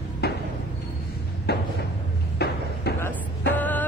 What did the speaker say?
Rasta.